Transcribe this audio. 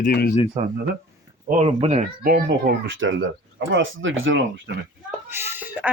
Dediğimiz insanlara oğlum bu ne? Bombok olmuş derler. Ama aslında güzel olmuş demek.